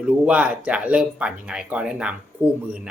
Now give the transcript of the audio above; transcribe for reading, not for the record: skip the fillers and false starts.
รู้ว่าจะเริ่มปั่นยังไงก็แนะนำคู่มือ